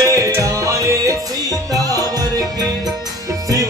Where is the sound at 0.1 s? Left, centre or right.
Right.